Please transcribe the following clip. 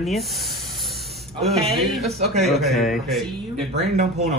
Okay. Okay. See you. If Brandon don't pull no